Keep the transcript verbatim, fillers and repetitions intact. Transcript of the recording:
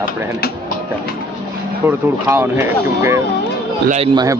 આપણે હે ને થોડું થોડું ખાવાનું હે, કેમ કે લાઈનમાં હે.